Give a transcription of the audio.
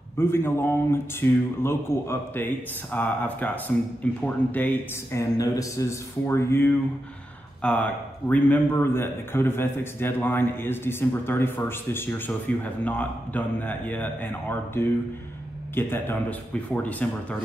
Moving along to local updates, I've got some important dates and notices for you. Remember that the Code of Ethics deadline is December 31st this year, so if you have not done that yet and are due, get that done before December